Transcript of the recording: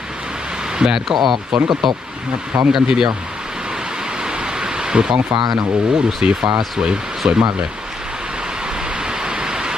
แดดก็ออกฝนก็ตกครับพร้อมกันทีเดียว ดูท้องฟ้ากันนะโอ้โหดูสีฟ้าสวยสวยมากเลย